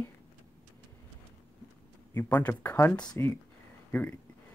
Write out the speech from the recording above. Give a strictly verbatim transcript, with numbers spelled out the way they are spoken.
You bunch of cunts. You, you.